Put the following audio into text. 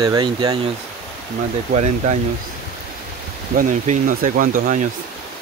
De 20 años, más de 40 años. Bueno, en fin, no sé cuántos años.